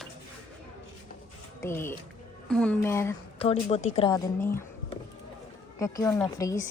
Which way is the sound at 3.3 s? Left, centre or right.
Centre.